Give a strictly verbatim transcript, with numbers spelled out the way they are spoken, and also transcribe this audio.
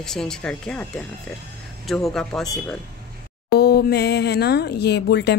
Exchange करके आते हैं फिर जो होगा पॉसिबल। तो मैं है ना ये बुल।